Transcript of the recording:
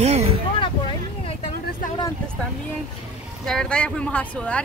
Ahora por ahí, miren, ahí están los restaurantes también. De verdad ya fuimos a sudar.